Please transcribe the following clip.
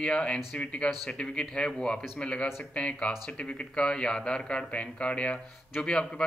या NCVT का certificate है वो आप इसमें लगा सकते हैं, कास्ट सर्टिफिकेट का या आधार card, pan card या जो भी आपके पास।